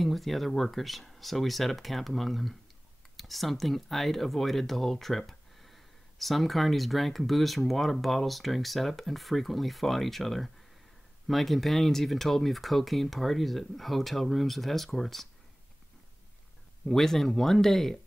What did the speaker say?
With the other workers, so we set up camp among them, something I'd avoided the whole trip. Some carnies drank booze from water bottles during setup and frequently fought each other. My companions even told me of cocaine parties at hotel rooms with escorts. Within one day,